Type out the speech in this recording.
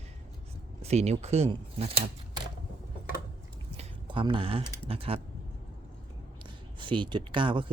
4 นิ้วครึ่งนะครับ ความหนานะครับ 4.9 ก็คือ